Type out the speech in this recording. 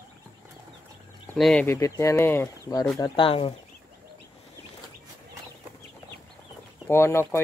Nih bibitnya nih baru datang. Ponoko